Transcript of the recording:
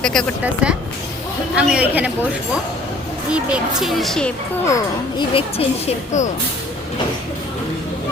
অপেক্ষা করতেছে, আমি ওইখানে বসবো। 279, 279।